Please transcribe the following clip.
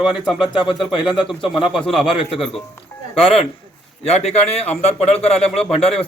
सर्वांनी थांबलात त्याबद्दल पहिल्यांदा तुमचं मनापासून आभार व्यक्त करतो, कारण या ठिकाणी आमदार पडळकर आल्यामुळे भंडारे.